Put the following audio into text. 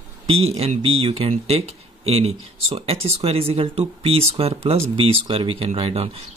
P and B you can take any. So h square is equal to p square plus b square we can write down.